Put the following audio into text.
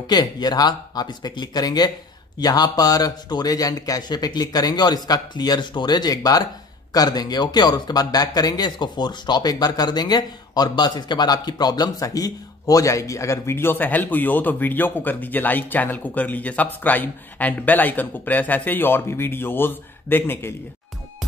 Okay, ये रहा, आप इस पे क्लिक करेंगे, यहाँ पर storage and cache पे क्लिक करेंगे और इसका क्लियर स्टोरेज एक बार कर देंगे। ओके, और उसके बाद बैक करेंगे, इसको फोर्स स्टॉप एक बार कर देंगे और बस इसके बाद आपकी प्रॉब्लम सही हो जाएगी। अगर वीडियो से हेल्प हुई हो तो वीडियो को कर दीजिए लाइक, चैनल को कर लीजिए subscribe and bell icon को प्रेस ऐसे ही और भी वीडियोस देखने के लिए।